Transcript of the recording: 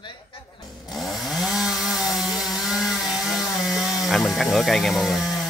Anh mình cắt nửa cây nha mọi người.